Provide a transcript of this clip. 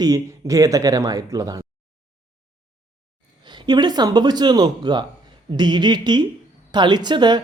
ഖേദകരമായിട്ടുള്ളതാണ്. ഇവിടെ സംഭവിച്ചത് നോക്കുക. DDT തളിച്ചത്.